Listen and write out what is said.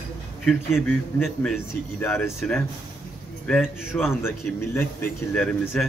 Türkiye Büyük Millet Meclisi idaresine ve şu andaki milletvekillerimize.